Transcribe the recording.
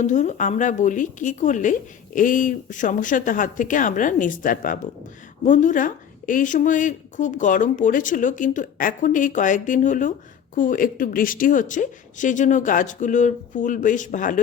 বন্ধু, আমরা বলি কি করলে এই সমস্যার হাত থেকে আমরা নিস্তার পাবো। বন্ধুরা, এই সময় খুব গরম পড়েছিল, কিন্তু এখন এই কয়েকদিন হলো খুব একটু বৃষ্টি হচ্ছে, সেই জন্য গাছগুলোর ফুল বেশ ভালো।